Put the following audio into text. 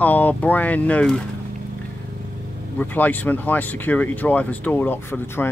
Our brand new replacement high security driver's door lock for the